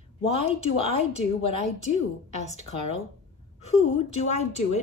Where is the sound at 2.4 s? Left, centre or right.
Centre.